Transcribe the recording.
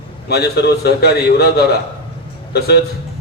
माझे सर्व सहकारी युवराज दादा, तसंच.